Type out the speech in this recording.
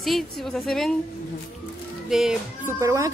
Sí, o sea, se ven de súper buena.